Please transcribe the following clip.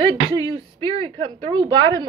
Good to you, spirit, come through. Bottom